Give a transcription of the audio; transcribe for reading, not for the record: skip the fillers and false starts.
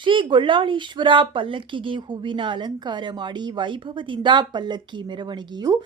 ಶ್ರೀ ಗೊಲ್ಲಾಳೇಶ್ವರ ಪಲ್ಲಕ್ಕಿಗೆ ಹೂವಿನ ಅಲಂಕಾರ ಮಾಡಿ ವೈಭವದಿಂದ ಪಲ್ಲಕ್ಕಿ ಮೆರವಣಿಗೆಯು.